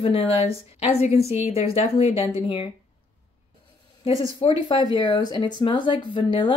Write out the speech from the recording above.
Vanillas. As you can see, there's definitely a dent in here. This is 45 euros and it smells like vanilla.